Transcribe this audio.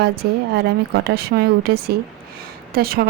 বাজে আর আমি কটার সময় উঠেছি। তা সকাল।